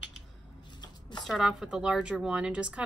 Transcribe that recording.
We'll start off with the larger one and just kind